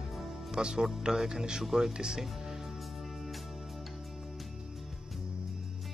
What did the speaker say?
পাসওয়ার্ডটা এখানে শো করাইতেছি।